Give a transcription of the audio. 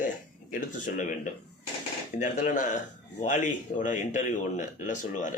எடுத்து சொல்ல வேண்டும். இந்த இடத்துல நான் வாலியோட இன்டர்வியூ ஒன்று இல்லை சொல்லுவார்.